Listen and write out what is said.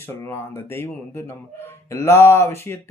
சொல்லலாம். அந்த தெய்வம் வந்து நம்ம எல்லா விஷயத்தையும்.